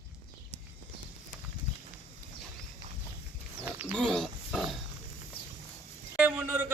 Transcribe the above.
300.